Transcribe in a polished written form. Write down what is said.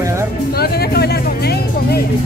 Solo tienes que bailar con él y con ella.